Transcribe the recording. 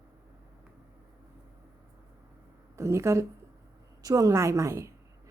ตรงนี้ก็ ช่วงลายใหม่